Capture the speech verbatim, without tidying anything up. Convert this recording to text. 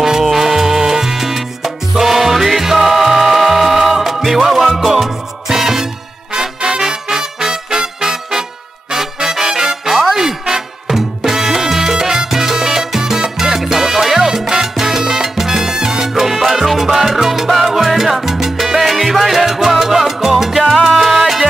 Solito, mi guaguancó. ¡Ay! Mira qué sabor, caballero. Rumba, rumba, rumba buena, ven y baila el guaguancó. Ya.